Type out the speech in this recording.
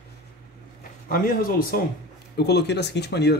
A minha resolução eu coloquei da seguinte maneira.